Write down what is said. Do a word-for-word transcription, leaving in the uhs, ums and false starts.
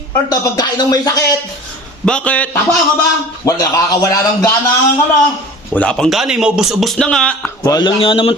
Ano to, pagkain ng may sakit? Bakit? Taba ka ba? Wala, nakakawala ng gana ka na. Wala pang gana, eh, maubos-ubos na nga. Walang nga naman.